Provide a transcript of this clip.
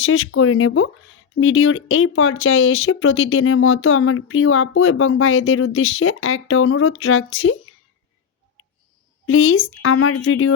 শেষ করে নেব। ভিডিওর এই পর্যায়ে এসে প্রতিদিনের মতো আমার প্রিয় আপু এবং ভাইদের উদ্দেশ্যে একটা অনুরোধ রাখছি, প্লিজ আমার ভিডিও।